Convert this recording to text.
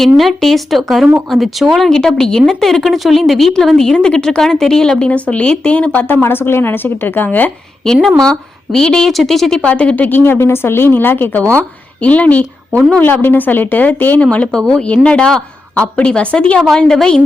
என்ன டேஸ்டோ கருமோ, அந்த சோழன் கிட்ட அப்படி என்னத்த இருக்குன்னு சொல்லி இந்த வீட்டுல வந்து இருந்துகிட்டு இருக்கான்னு தெரியல அப்படின்னு சொல்லி தேனு பார்த்தா மனசுக்குள்ளேயே நினைச்சுக்கிட்டு இருக்காங்க. என்னம்மா வீடையே சுத்தி சுத்தி பார்த்துக்கிட்டு இருக்கீங்க அப்படின்னு சொல்லி நிலா கேட்கவும், இல்ல நீ ஒன்றும் இல்லை அப்படின்னு சொல்லிட்டு தேனு மழுப்பவும், என்னடா அப்படி வசதியா வாழ்ந்தவ இந்த